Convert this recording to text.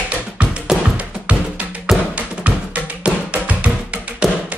(no speech)